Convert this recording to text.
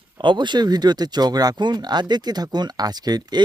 অবশ্যই ভিডিওতে চোখ রাখুন আর দেখতে থাকুন আজকের এই।